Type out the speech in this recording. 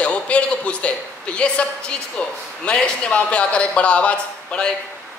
हैं, वो पेड़ को पूजते हैं। तो ये सब चीज को महेश ने वहां पे आकर एक बड़ा आवाज, बड़ा एक।